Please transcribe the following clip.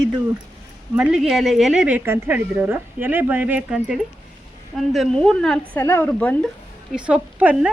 ಇದು ಮಲ್ಲಿಗೆ ಎಲೆ ಬೇಕಂತ ಹೇಳಿದ್ರು ಅವರು. ಎಲೆ ಬೇಕಂತೇಳಿ ಒಂದು 3-4 ಸಲ ಅವರು ಬಂದು ಈ ಸೊಪ್ಪನ್ನು.